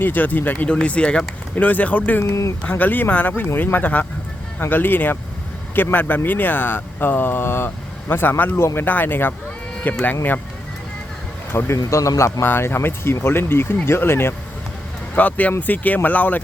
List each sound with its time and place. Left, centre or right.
0.0 s speech: left
11.5 s speech: left
15.1 s speech: centre